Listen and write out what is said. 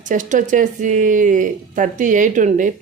Chest వచ్చేసి 38 ఉంది.